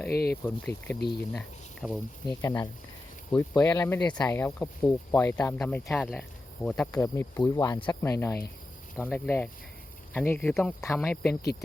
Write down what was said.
เอ๊ะผลผลิตก็ดีอยู่นะครับผมนี่ขนาดปุ๋ยเปยอะไรไม่ได้ใส่ครับก็ปลูกปล่อยตามธรรมชาติแล้วโหถ้าเกิดมีปุ๋ยหวานสักหน่อยๆตอนแรกๆ อันนี้คือต้องทำให้เป็นกิจ